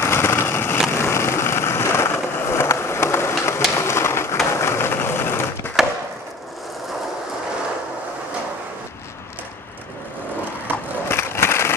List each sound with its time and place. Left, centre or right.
0.0 s vehicle: left
3.7 s bird: left
4.6 s vehicle: left
5.8 s wood: centre
11.1 s crushing: left